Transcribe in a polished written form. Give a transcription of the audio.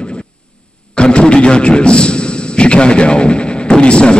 Concluding address, Chicago, 27.